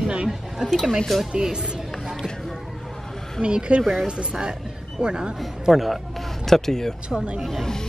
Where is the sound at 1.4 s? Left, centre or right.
Right.